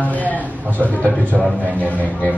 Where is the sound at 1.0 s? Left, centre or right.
Right.